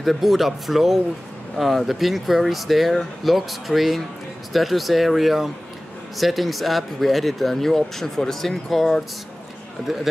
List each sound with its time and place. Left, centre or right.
0.0 s speech: centre